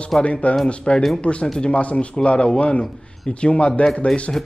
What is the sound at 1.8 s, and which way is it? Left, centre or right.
Speech, left.